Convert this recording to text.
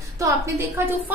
तो आपने देखा जो